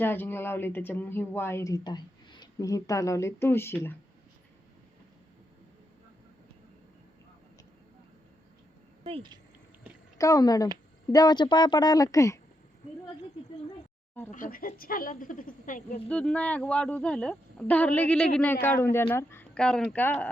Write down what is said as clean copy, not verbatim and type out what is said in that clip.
चार्जिंगला लावले, त्याच्यामुळे ही वायर हित आहे. मी हिता लावले तुळशीला. का हो मॅडम, देवाच्या पाया पडायला काय? दूध नाही वाढू झालं, धार लगी लगी नाही काढून देणार, कारण का.